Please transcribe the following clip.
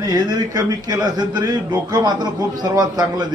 हे जरी कमी केलं असेल तरी डोकं मात्र खूप सर्वात चांगलं.